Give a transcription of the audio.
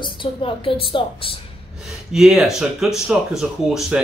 Let's talk about Goodstocks. Yeah, so Goodstock is a horse that